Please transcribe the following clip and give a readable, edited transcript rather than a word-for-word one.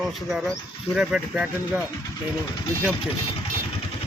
సంస్థ ద్వారా సూర్యాపేట ప్యాటర్న్గా నేను విజ్ఞప్తి చేస్తాను.